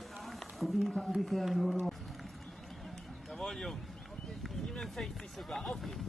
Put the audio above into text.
Von ihnen hatten bisher nur noch. Jawohl, Jungs. 67 sogar. Auf geht's.